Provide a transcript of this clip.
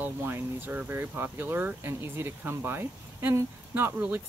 Wine. These are very popular and easy to come by and not really